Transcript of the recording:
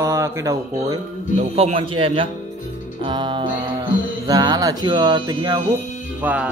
Cái đầu cối, đầu không anh chị em nhé. Giá là chưa tính húp và.